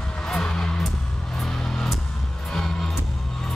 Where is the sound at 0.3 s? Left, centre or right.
Centre.